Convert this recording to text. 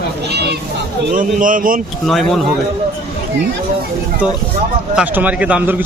ওজন 9 মন। 9 মন হবে। তো কাস্টমারকে দাম দর?